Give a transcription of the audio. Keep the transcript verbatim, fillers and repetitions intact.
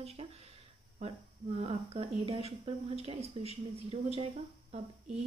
गया और आपका ए डैश ऊपर पहुंच गया, इस पोजीशन में ज़ीरो हो जाएगा। अब ए।